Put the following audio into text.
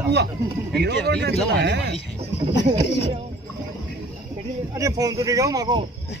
इनकी अगली फिल्म आने वाली है। अरे फोन तो ले जाओ माको।